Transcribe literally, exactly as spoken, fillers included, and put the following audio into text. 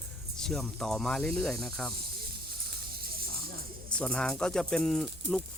เชื่อมต่อมาเรื่อยๆนะครับ ส่วนหางก็จะเป็นลูก